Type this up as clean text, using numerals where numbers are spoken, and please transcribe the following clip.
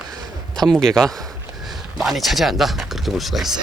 탑무게가 많이 차지한다, 그렇게 볼 수가 있어요.